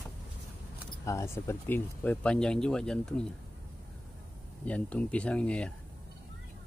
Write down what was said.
Nah, seperti ini. Wih, panjang juga jantungnya. Jantung pisangnya ya.